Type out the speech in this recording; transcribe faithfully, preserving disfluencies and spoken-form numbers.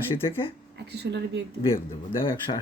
আশি থেকে একশো ষোলোর বিয়োগ দেবো। বিয়োগ দেবো। দাও একশো।